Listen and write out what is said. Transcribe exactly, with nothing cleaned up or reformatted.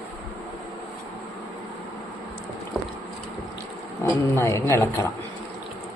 നന്നായി അങ്ങ് ഇളക്കണം.